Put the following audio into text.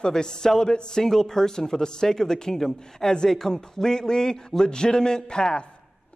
Of a celibate single person for the sake of the kingdom as a completely legitimate path.